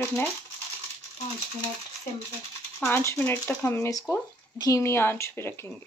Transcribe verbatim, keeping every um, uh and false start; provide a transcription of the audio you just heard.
रखना है? पाँच मिनट सिम पे। पाँच मिनट तक हम इसको धीमी आंच पे रखेंगे।